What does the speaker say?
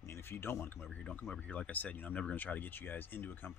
I mean, if you don't want to come over here, don't come over here. Like I said, you know, I'm never going to try to get you guys into a company.